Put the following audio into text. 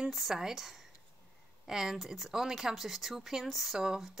Inside, and it only comes with two pins, so